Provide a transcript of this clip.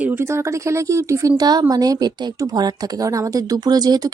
রুটি তরকারি খেলে কি টিফিনটা মানে পেটটা একটু ভরাট থাকে, কারণ আমাদের দুপুরে যেহেতু।